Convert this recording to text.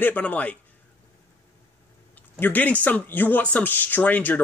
It, but I'm like, you want some stranger to